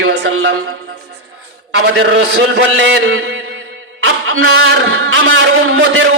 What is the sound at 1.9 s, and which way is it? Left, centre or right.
A man's voice, right.